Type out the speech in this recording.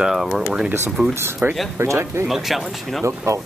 We're going to get some foods, right? Yeah, right, Jack? Hey. Milk challenge, you know? Milk? Oh,